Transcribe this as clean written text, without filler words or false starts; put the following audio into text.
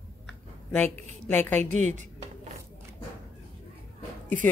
Like I did. If you're